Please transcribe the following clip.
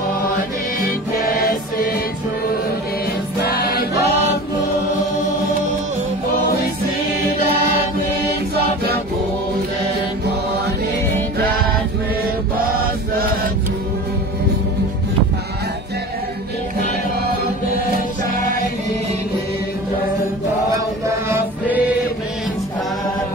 Morning, passing through this night of gloom, oh, we see the glimpse of the golden morning that will pass the tomb. Attending on the shining angels of the flaming sky.